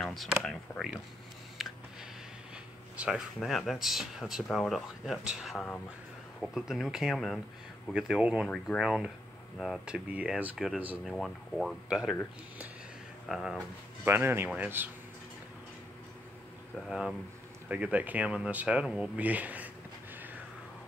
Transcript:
Sometime for you. Aside from that, that's about it. We'll put the new cam in. We'll get the old one reground to be as good as the new one or better. But anyways, I get that cam in this head, and we'll be